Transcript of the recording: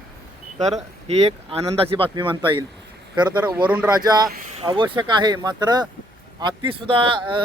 तर ही एक आनंदाची बातमी म्हणता येईल. खरं तर वरुण राजा आवश्यक आहे, मात्र अतिसुद्धा.